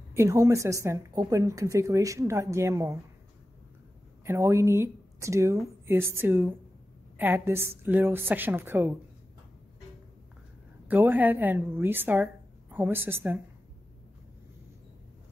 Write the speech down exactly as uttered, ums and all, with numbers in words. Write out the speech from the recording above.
In Home Assistant, open configuration dot yaml, and all you need to do is to add this little section of code. Go ahead and restart Home Assistant.